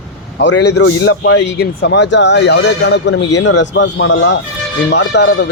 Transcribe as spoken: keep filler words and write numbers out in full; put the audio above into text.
ಅವ್ರು ಹೇಳಿದ್ರು, ಇಲ್ಲಪ್ಪ, ಈಗಿನ ಸಮಾಜ ಯಾವುದೇ ಕಾರಣಕ್ಕೂ ನಿಮಗೆ ಏನು ರೆಸ್ಪಾನ್ಸ್ ಮಾಡಲ್ಲ, ನೀನು ಮಾಡ್ತಾ ಇರೋದು.